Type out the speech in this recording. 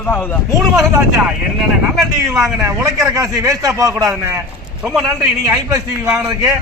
தான் ஆகுதா? 3 மாசம் தான் ஆச்சா? என்னண்ணே நல்ல டிவி வாங்கினேன், உழைக்கிற காசு வேஸ்டா போக கூடாதுன்னு. ரொம்ப நன்றி நீங்க ஐ பிளஸ் டிவி வாங்கினதுக்கு.